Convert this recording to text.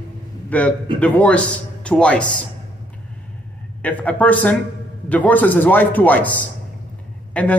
The divorce twice. If a person divorces his wife twice, and then